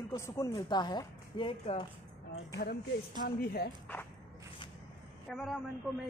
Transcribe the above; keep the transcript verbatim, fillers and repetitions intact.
को सुकून मिलता है। ये एक धर्म के स्थान भी है। कैमरामैन को मैं।